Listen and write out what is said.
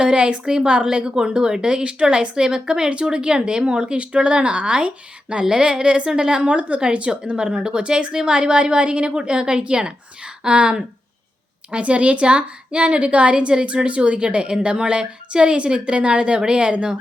ഒരു ഐസ്ക്രീം പാർലറിലേക്ക് കൊണ്ടുപോയിട്ട് ഇഷ്ടമുള്ള ഐസ്ക്രീമൊക്കെ മേടിച്ചു കൊടുക്കുകയാണ്. ദേ മോൾക്ക് ഇഷ്ടമുള്ളതാണ്, ആയ് നല്ല രസമുണ്ടല്ലോ, മോൾ കഴിച്ചോ എന്ന് പറഞ്ഞുകൊണ്ട് കൊച്ചു ഐസ്ക്രീം വാരി വാരി വാരി ഇങ്ങനെ കഴിക്കുകയാണ്. ചെറിയച്ചാ, ഞാനൊരു കാര്യം ചെറിയച്ഛനോട് ചോദിക്കട്ടെ. എന്താ മോളെ? ചെറിയച്ഛൻ ഇത്രയും നാളിത് എവിടെയായിരുന്നു?